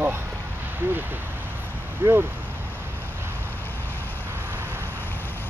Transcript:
Oh, beautiful, beautiful.